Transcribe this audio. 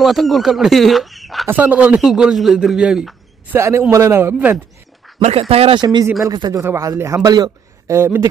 20 gool kala dhaliyo, asaa noqon nin goolasha Inter Miami, sida anay u malaynaya, ma fahanti? Marka taageerayaasha Messi meel kasta joogta waxaad leeyahay hambalyo. Midda.